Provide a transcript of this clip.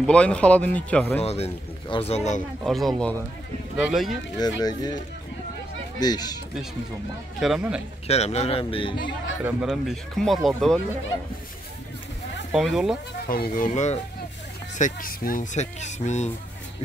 Bular endi холодильник axir. Холодильник arzonladi. Arzonladi. Lavlagi? Lavlagi 5. 5000 so'm. Karamlar ne? Karamlar ham 5. Karamlar ham 5. Qimmatladi valla. Pomidorlar? Pomidorlar 8000, 8000.